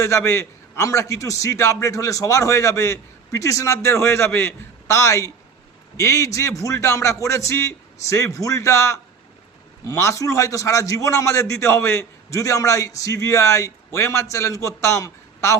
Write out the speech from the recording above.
যাবে, আমরা কিছু সিট আপডেট হলে সবার হয়ে যাবে, পিটিশনারদের হয়ে যাবে। তাই এই যে ভুলটা আমরা করেছি, সেই ভুলটা মাসুল হয়তো সারা জীবন আমাদের দিতে হবে। যদি আমরা CBI OMR challenge করতাম।